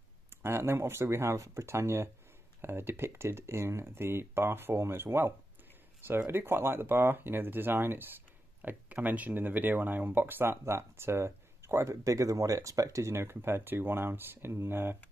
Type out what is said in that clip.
And then obviously we have Britannia depicted in the bar form as well. So I do quite like the bar, you know, the design. I mentioned in the video when I unboxed that it's quite a bit bigger than what I expected, you know, compared to 1 ounce in